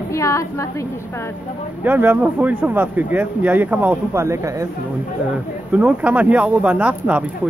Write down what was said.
Ja, es macht richtig Spaß. Ja, und wir haben ja vorhin schon was gegessen. Ja, hier kann man auch super lecker essen. Und zur Not kann man hier auch übernachten, habe ich vorhin.